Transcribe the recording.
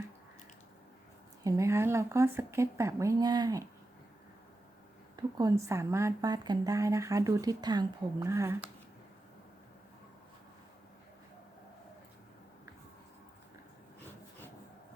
เห็นไหมคะ เราก็สเก็ตแบบง่ายๆ ทุกคนสามารถวาดกันได้นะคะ ดูทิศทางผมนะคะ